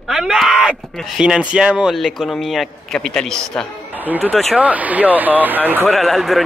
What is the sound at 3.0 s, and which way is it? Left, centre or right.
Speech, centre.